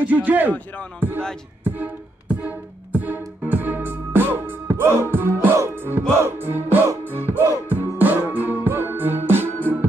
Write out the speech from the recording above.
DJ. Geral, na humildade.